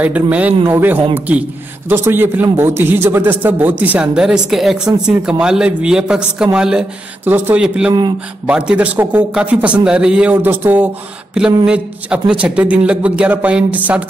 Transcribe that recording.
Spiderman no वे home की। तो दोस्तों ये फिल्म बहुत ही जबरदस्त है, बहुत ही शानदार है, इसके एक्शन सीन कमाल है, VFX कमाल है। तो दोस्तों ये फिल्म भारतीय दर्शकों को काफी पसंद आ रही है। और दोस्तों फिल्म ने अपने छठे दिन लगभग 11.60